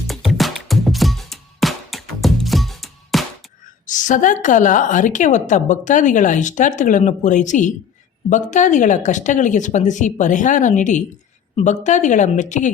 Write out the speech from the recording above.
ಸದಾಕಾಲ ಹರಕೆ ಹೊತ್ತ ಭಕ್ತಾದಿಗಳ ಇಷ್ಟಾರ್ಥಗಳನ್ನು ಪೂರೈಸಿ, ಭಕ್ತಾದಿಗಳ ಕಷ್ಟಗಳಿಗೆ ಸ್ಪಂದಿಸಿ ಪರಿಹಾರ ನೀಡಿ ಭಕ್ತಾದಿಗಳ ಮೆಚ್ಚುಗೆ.